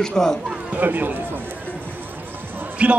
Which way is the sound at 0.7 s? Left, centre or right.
Right.